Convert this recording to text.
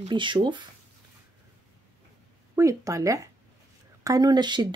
يشوف ويطلع. قانون الشد.